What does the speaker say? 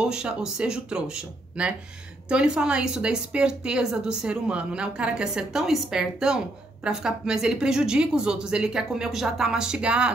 Ou seja o trouxa, né? Então ele fala isso da esperteza do ser humano, né? O cara quer ser tão espertão para ficar, mas ele prejudica os outros, ele quer comer o que já tá mastigado.